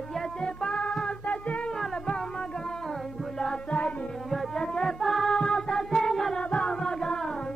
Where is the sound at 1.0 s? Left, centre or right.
Left.